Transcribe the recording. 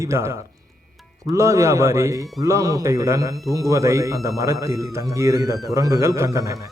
விட்டார். குல்லா வியாபாரி குல்லா மூட்டையுடன் தூங்குவதை அந்த மரத்தில் தங்கியிருந்த குரங்குகள் கண்டன.